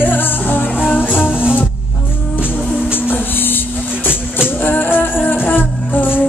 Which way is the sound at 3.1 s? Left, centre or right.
Left.